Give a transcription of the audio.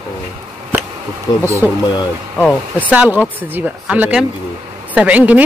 بصوا. المية عادي. الساعة الغطس دي بقى عامله كام؟ 70 جنيه.